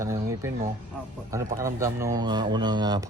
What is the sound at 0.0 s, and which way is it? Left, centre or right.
Speech, centre.